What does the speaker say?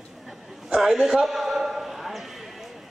หายไหมครับ